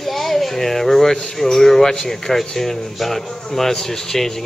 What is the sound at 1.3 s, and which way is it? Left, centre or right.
Speech, centre.